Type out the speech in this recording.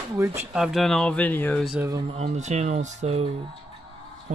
Which I've done all videos of them on the channel, so.